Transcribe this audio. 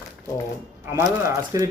তো আমার আজকের এই